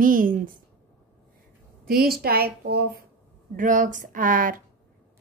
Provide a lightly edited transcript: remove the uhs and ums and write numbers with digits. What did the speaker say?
Means this type of drugs are.